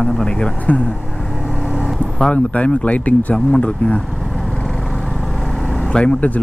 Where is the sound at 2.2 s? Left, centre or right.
Left.